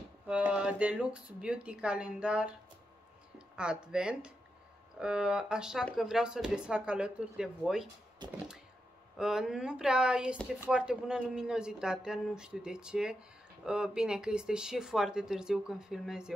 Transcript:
Deluxe Beauty Calendar Advent. Așa că vreau să-l desfac alături de voi. Nu prea este foarte bună luminozitatea, nu știu de ce. Bine că este și foarte târziu când filmez eu.